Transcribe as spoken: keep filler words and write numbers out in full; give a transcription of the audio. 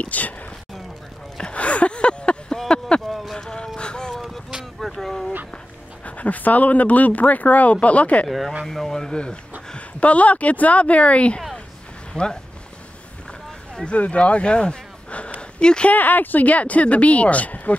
Beach. Follow, follow, follow, follow the blue brick road. We're following the blue brick road, but look it. There, I want to know what it is. But look, it's not very. What? Is it a doghouse? You can't actually get to the beach. Go.